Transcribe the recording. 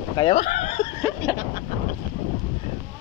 Kaya ba?